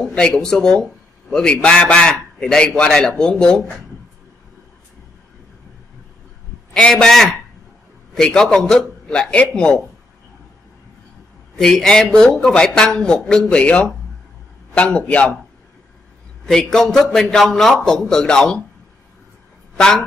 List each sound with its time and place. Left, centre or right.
0.1 s a man's voice: centre
6.7 s a man's voice: centre
11.5 s a man's voice: centre
16.4 s a man's voice: centre